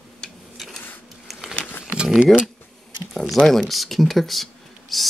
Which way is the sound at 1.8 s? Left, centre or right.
Centre.